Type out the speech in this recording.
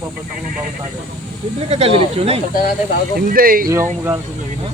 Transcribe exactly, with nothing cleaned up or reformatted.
Papalitan ko ng bagong tali. Bibili ka galilitsyon eh. Hindi. Hindi ako magkano sa inyo.